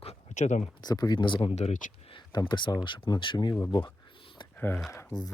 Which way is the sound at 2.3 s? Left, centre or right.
Left.